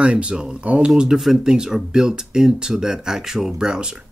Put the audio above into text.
Time zone. All those different things are built into that actual browser.